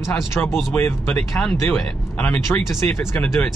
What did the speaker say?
Has troubles with, but it can do it. And I'm intrigued to see if it's going to do it.